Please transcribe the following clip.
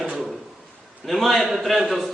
Грубі. Немає Петренка в.